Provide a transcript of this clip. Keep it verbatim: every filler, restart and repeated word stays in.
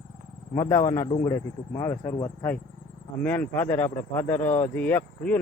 મદાવાના ડુંગળેથી ટૂંકમાં આવે, શરૂઆત થાય. આ મેન ભાદર, આપણે ભાદર જે એક રહ્યું.